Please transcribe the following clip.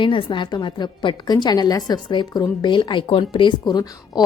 नसणार तर मात्र पटकन चॅनलला सबस्क्राईब करून bell icon press करून.